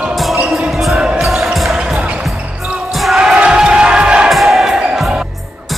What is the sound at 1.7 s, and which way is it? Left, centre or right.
Music, centre.